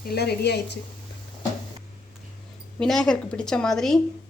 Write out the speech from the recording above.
எல்லாம் ரெடி ஆயிடுச்சு. விநாயகருக்கு பிடிச்ச மாதிரி.